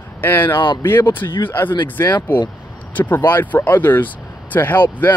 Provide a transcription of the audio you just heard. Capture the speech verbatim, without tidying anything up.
and, uh, be able to use as an example to provide for others, to help them.